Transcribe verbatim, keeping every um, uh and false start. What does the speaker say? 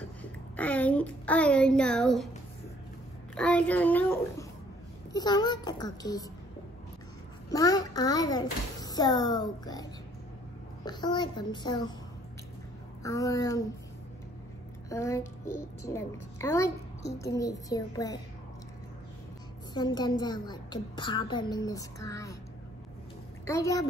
I, I don't know. I don't know. Because I want the cookies. My eyes are so good. I like them so. Um, I like eating them. I like eating these too, but sometimes I like to pop them in the sky. I grab.